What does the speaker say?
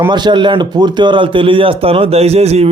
Commercial land పూర్తి వివరాలు తెలియజేస్తాను. దయచేసి ఈ